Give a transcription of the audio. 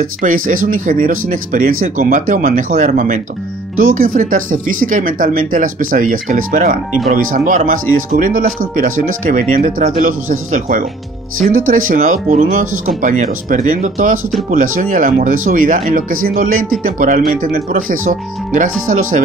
Dead Space es un ingeniero sin experiencia en combate o manejo de armamento. Tuvo que enfrentarse física y mentalmente a las pesadillas que le esperaban, improvisando armas y descubriendo las conspiraciones que venían detrás de los sucesos del juego. Siendo traicionado por uno de sus compañeros, perdiendo toda su tripulación y el amor de su vida, enloqueciendo lenta y temporalmente en el proceso gracias a los eventos.